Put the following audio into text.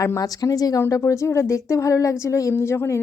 আর মাঝখানে যে গাউনটা পরেছি ওটা দেখতে ভালো লাগছিল, এমনি যখন।